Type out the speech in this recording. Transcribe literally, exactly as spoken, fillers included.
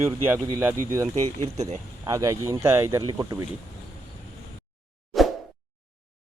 ಅಭಿವೃದ್ಧಿ ಆಗುವುದಿಲ್ಲ, ಅದು ಇದು ಅಂತ ಇರ್ತದೆ. ಹಾಗಾಗಿ ಇಂಥ ಇದರಲ್ಲಿ ಕೊಟ್ಟು ಬಿಡಿ.